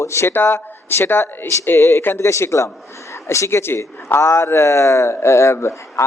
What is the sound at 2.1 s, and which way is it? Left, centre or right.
Speech, left.